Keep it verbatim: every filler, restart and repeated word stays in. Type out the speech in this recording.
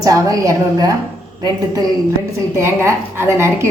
சாவல் இரநூறு கிராம், ரெண்டு தில் ரெண்டு சில் தேங்காய், அதை நறுக்கி.